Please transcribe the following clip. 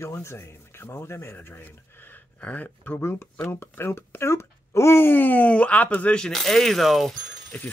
Go insane. Come on with that Mana Drain. All right. Boom, boom, boom, boom, boom. Ooh, opposition A, though. If you